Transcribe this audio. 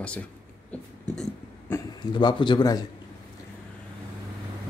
છે. એટલે બાપુ જબરા છે.